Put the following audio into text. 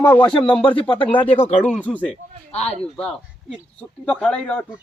મારું વોશમ નંબર થી પતંગ ના દેખો, ઘણું ઊંચું છે. આ રહ્યું ભાવ. ઈ તો ખડાઈ રહ્યો.